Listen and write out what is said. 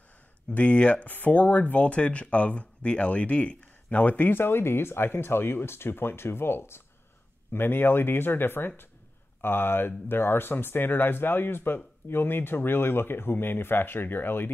The forward voltage of the LED. Now with these LEDs, I can tell you it's 2.2 volts. Many LEDs are different. There are some standardized values, but you'll need to really look at who manufactured your LED.